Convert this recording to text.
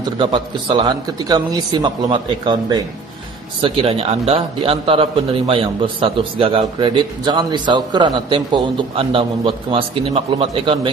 Terdapat kesalahan ketika mengisi maklumat akaun bank. Sekiranya anda di antara penerima yang berstatus gagal kredit, jangan risau kerana tempoh untuk anda membuat kemaskini maklumat akaun bank.